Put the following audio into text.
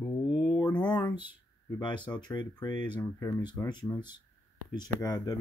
Boarden Horns. We buy, sell, trade, appraise, and repair musical instruments. Please check out